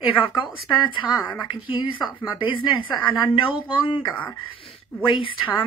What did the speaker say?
If I've got spare time, I can use that for my business, and I no longer waste time.